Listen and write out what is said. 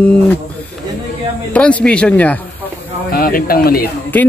Transmission niya? Kintang maliit.